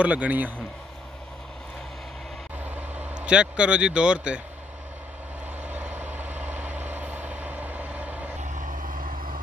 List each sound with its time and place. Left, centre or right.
0.0 s speech: right
2.7 s vehicle: right
3.2 s speech: right
5.6 s vehicle: right